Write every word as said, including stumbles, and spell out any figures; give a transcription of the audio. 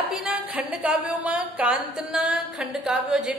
કલાપીના ખંડકાવ્યોમાં કાંતના ખંડકાવ્યો.